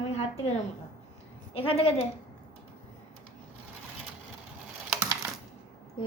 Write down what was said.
আমি হাত থেকে নেবো না, এখান থেকে দে।